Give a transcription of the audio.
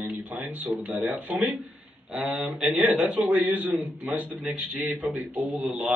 You're playing sorted that out for me. And yeah, that's what we're using most of next year, probably all the live.